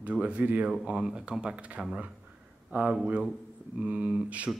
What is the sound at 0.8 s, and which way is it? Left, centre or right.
Speech, centre.